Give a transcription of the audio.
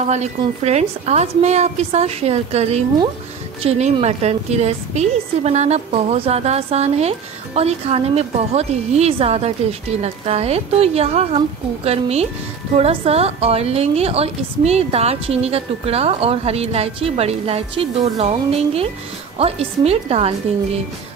वालेकुम फ्रेंड्स, आज मैं आपके साथ शेयर कर रही हूँ चिली मटन की रेसिपी। इसे बनाना बहुत ज़्यादा आसान है और ये खाने में बहुत ही ज़्यादा टेस्टी लगता है। तो यहाँ हम कुकर में थोड़ा सा ऑयल लेंगे और इसमें दालचीनी का टुकड़ा और हरी इलायची, बड़ी इलायची, 2 लौंग लेंगे और इसमें डाल देंगे।